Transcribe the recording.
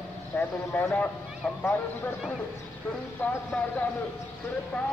ऐ मेरे मौला, हम बारे दिगर फिर तेरी पाक बारगाह में तेरे पाक।